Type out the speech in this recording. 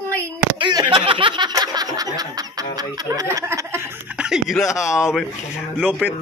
Ngayon. Ay, grabe. Lupit.